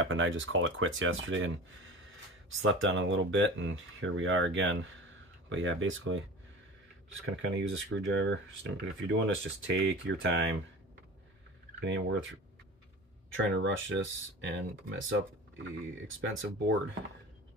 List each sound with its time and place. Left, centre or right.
0.0 s speech: right
2.6 s speech: right
7.4 s speech: right
11.8 s speech: right